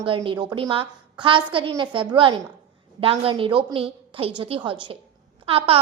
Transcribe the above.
ડાંગરની રોપણીમાં ખાસ કરીને ફેબ્રુઆરીમાં ડાંગરની રોપણી થઈ જતી હોય છે. આપા.